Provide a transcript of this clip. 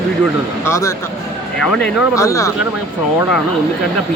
Video ഇട്ടത്. അതെ. അവൻ എന്നോട് പറഞ്ഞു ഉണ്ണിക്കണ്ണൻ ഭയങ്കര ഫ്രോഡാണ്, ഉണ്ണിക്കണ്ണന്റെ.